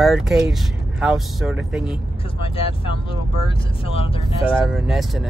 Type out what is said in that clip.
Bird cage house sort of thingy. Because my dad found little birds that fell out of their nest. Fell out of their nest in